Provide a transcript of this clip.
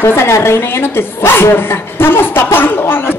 Cosa, la reina ya no te soporta. Estamos tapando a la...